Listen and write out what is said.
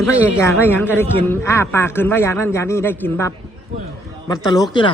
พระเอกอยากได้หยังก็ได้กิน อ้าปากขึ้นว่าอยากนั่นอยากนี่ได้กินบับ บัดตลกติล่ะ